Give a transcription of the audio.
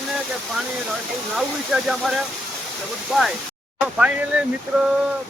કે પાણી નાહવું છે આજે અમારે. Good bye. Finally મિત્રો.